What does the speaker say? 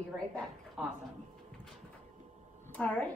Be right back. Awesome. All right.